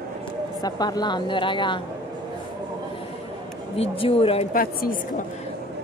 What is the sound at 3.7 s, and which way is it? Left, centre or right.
Speech, left.